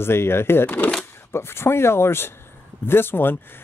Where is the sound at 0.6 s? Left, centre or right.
Left.